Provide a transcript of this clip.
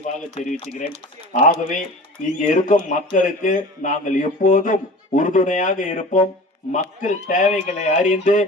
தெரிவிச்சுக்கிறேன். ஆகவே இங்கே இருக்கும் மக்களுக்கு நாங்கள் எப்போதும் உறுதுணையாக இருப்போம். மக்கள் தேவைகளை அறிந்து.